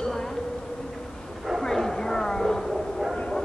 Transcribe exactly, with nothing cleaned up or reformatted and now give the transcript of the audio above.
Pretty girl.